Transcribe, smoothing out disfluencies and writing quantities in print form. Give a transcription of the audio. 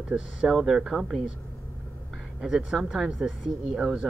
to sell their companies is that sometimes the CEOs